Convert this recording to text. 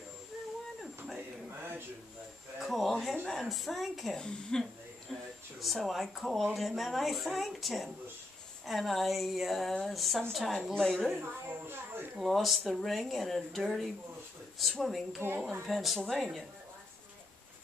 I want to call him and thank him. So I called him and I thanked him. And I, sometime later, lost the ring in a dirty swimming pool in Pennsylvania.